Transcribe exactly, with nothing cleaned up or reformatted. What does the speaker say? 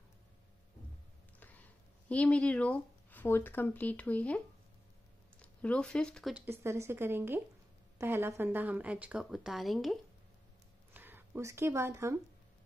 ये मेरी रो fourth complete हुई है। रो फिफ्थ कुछ इस तरह से करेंगे। पहला फंदा हम एच का उतारेंगे, उसके बाद हम।